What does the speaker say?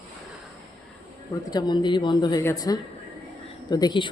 প্রতিটা মন্দিরই বন্ধ হয়ে গেছে। তো দেখি।